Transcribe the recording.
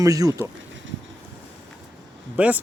Юто. Без